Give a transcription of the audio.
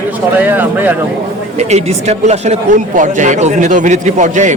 সরাইয়া আমরাই আগাবো। এই ডিস্টার্বগুলো আসলে কোন পর্যায়ে, অভিনেতা অভিনেত্রী পর্যায়ে?